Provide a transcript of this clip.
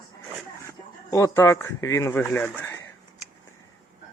Отак він виглядає.